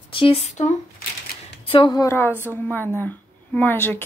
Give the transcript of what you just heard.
Тісто цього разу в мене майже